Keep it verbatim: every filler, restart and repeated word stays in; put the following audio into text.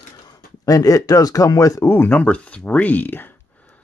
And it does come with, ooh, number three.